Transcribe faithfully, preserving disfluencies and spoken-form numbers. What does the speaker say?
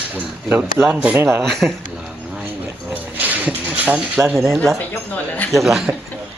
แล้วลั่นไปไหนล่ะ ลาง่ายเรียบร้อย ลั่นลั่นไปไหนลั่น ไปยกนอนแล้ว เรียบร้อย.